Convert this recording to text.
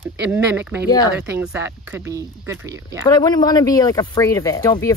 mimic maybe other things that could be good for you. Yeah. But I wouldn't want to be like afraid of it. Don't be